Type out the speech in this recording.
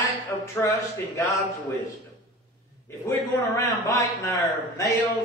Lack of trust in God's wisdom. If we're going around biting our nails